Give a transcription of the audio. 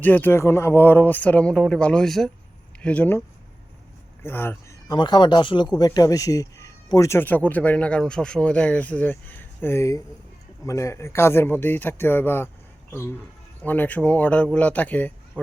যেহেতু এখন আবহাওয়ার অবস্থাটা মোটামুটি ভালো হয়েছে সেই জন্য। আর আমার খাবারটা আসলে খুব একটা বেশি পরিচর্যা করতে পারি না, কারণ সবসময় দেখা গেছে যে এই মানে কাজের মধ্যেই থাকতে হয় বা অনেক সময় অর্ডারগুলো থাকে।